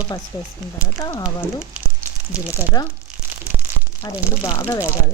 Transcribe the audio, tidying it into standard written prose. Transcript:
పసుపు వేసుకున్న తర్వాత ఆవాలు, జీలకర్ర ఆ రెండు బాగా వేగాలి.